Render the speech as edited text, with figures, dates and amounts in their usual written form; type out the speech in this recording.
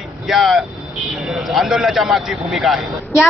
या आंदोलनाच्या मागची भूमिका आहे. या.